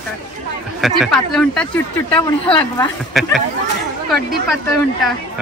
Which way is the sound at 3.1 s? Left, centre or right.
Centre.